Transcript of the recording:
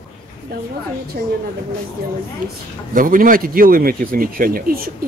Давно замечание надо было сделать здесь. Да вы понимаете, делаем эти замечания. И